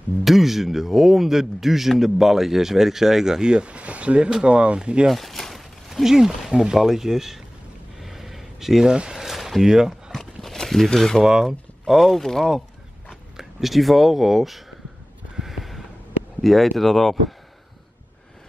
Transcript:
Duizenden, honderdduizenden balletjes, weet ik zeker. Hier, ze liggen er gewoon. Hier. Zie, allemaal balletjes. Zie je dat? Hier. Liggen ze gewoon. Overal. Dus die vogels, die eten dat op.